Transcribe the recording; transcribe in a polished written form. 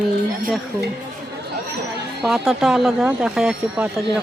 দেখো পাতাটা আলাদা দেখা যাচ্ছে, পাতা যেরকম।